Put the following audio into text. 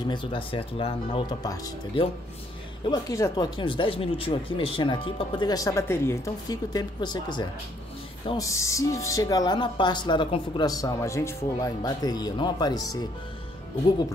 Dá certo lá na outra parte, entendeu? Eu aqui já tô aqui uns 10 minutinhos aqui mexendo aqui para poder gastar bateria. Então fica o tempo que você quiser. Então se chegar lá na parte lá da configuração, a gente for lá em bateria, não aparecer o Google